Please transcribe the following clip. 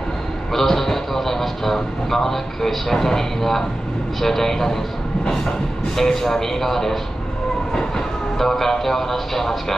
ご乗車ありがとうございました。まもなく終点飯田、終点飯田です。出口は右側です。ドアから手を離してお待ちください。